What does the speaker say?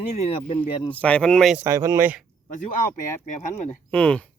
นี่นี่นะเป็นเบียน สายพันธุ์ใหม่สายพันธุ์ใหม่ ปลาซิวอ้าวแปรพันธุ์มาเนี่ย อืม